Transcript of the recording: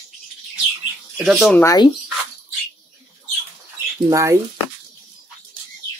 এটা তো নাই নাই।